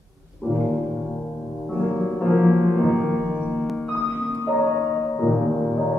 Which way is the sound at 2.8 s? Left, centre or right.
Centre.